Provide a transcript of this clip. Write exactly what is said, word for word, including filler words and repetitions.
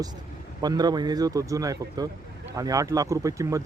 पंधरा महिने जो तो जुना आहे फक्त आणि आठ लाख रुपये किंमत.